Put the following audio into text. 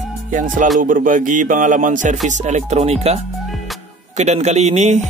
yang selalu berbagi pengalaman servis elektronika. Oke, dan kali ini